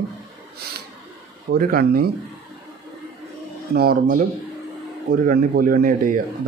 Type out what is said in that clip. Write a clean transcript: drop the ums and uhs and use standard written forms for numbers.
ഒരു കണ്ണി നോർമലും ഒരു കണ്ണി പൊലിവണ്ണിയായിട്ട് ചെയ്യുക.